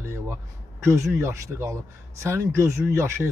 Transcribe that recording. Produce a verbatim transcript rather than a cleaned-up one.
Əliyeva, gözün yaşlı qalıb. Sənin gözün yaşı.